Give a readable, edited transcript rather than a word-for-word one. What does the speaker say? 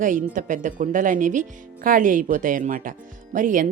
ఇంత పెద్ద కుండలు అనేవి ఖాళీ అయిపోతాయి అన్నమాట. మరి.